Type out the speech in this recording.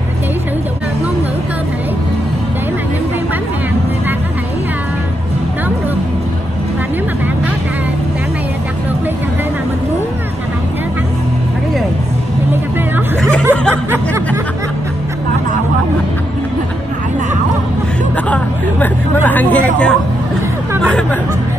Chỉ sử dụng ngôn ngữ cơ thể để mà nhân viên bán hàng người ta có thể đoán được. Và nếu mà bạn đó bạn này đặt được ly cà phê mà mình muốn là bạn sẽ thắng. Là cái gì? Thì ly cà phê đó. Đau đầu không? Hại não. Đó, mấy bạn nghe chưa?